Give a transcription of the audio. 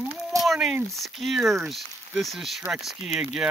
Morning, skiers. This is Shrek Ski again.